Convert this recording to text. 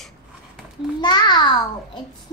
No, it's